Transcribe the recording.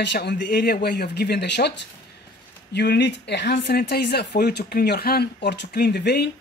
Pressure on the area where you have given the shot. You will need a hand sanitizer for you to clean your hand or to clean the vein.